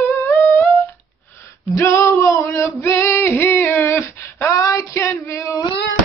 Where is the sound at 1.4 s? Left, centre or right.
Left.